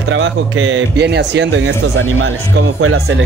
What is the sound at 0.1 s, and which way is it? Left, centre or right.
Speech, right.